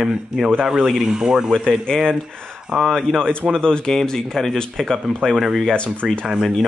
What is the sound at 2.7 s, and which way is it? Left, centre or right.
Speech, centre.